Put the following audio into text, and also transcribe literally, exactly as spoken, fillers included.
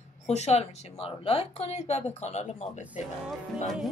خوشحال می‌شیم ما رو like کنید و به کانال ما بپیوندید. ممنون.